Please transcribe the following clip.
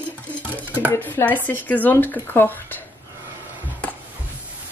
Hier wird fleißig gesund gekocht.